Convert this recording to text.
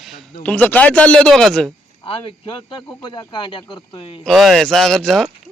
तुमचं काय चाललंय दोघाचं? आम्ही खेळतोय, कोकोच्या कांड्या करतोय. होय सागरच्या.